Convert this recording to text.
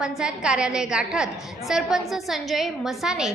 पंचायत कार्यालय गाठत सरपंच संजय मसाने.